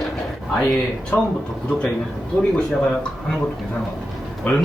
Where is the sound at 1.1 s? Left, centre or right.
Left.